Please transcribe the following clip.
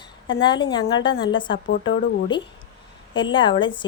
എന്നാലും ഞങ്ങളുടെ നല്ല സപ്പോർട്ടോടു കൂടി എല്ലാം അവൾ.